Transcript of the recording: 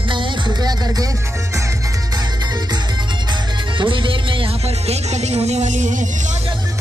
है कृपया करके। थोड़ी देर में यहाँ पर केक कटिंग होने वाली है।